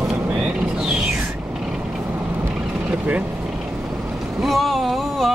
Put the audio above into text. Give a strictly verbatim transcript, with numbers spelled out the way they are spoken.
Pepe.